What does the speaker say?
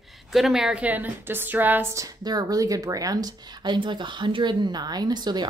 Good American, distressed. They're a really good brand. I think they're like 109, so they